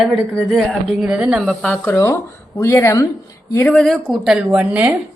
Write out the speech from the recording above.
அளவெடுக்கிறது அப்படிங்கிறத நம்ம பார்க்குறோம். உயரம் 20 கூட்டல் 1.